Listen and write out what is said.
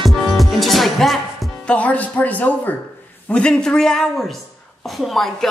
And just like that, the hardest part is over. Within 3 hours. Oh my